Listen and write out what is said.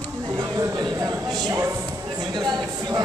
Short. You gotta put your feet.